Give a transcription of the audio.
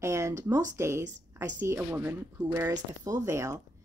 And most days I see a woman who wears a full veil.